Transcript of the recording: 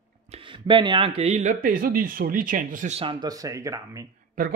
Bene anche il peso di soli 166 grammi. Per